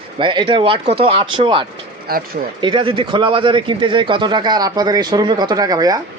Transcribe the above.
ভাই, এটার ওয়াট কত? 800 ওয়াট। 800 ওয়াট। এটা যদি খোলা বাজারে কিনতে যাই কত টাকা, আর আপনাদের এই শোরুমে কত টাকা ভাইয়া?